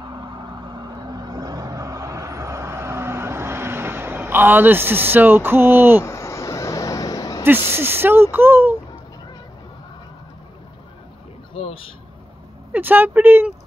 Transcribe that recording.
Oh, this is so cool. This is so cool. Getting close. It's happening.